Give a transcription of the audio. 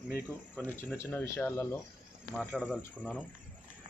మీకు కొన్ని చిన్న చిన్న విషయాలలో మాట్లాడదలుచుకున్నాను.